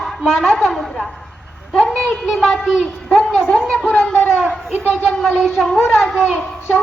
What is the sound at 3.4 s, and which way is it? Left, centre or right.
Speech, left.